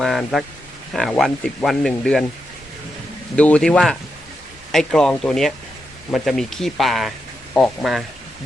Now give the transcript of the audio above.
มาณสัก5 วัน 10 วัน 1 เดือน ดูที่ว่า ไอ้กรองตัวนี้ มันจะมีขี้ปลาออกมา